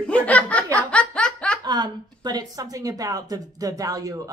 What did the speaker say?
Recorded the video. But it's something about the value.